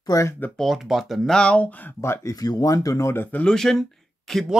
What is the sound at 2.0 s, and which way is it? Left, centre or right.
Speech, left.